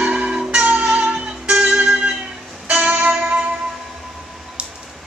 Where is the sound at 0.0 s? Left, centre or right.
Right.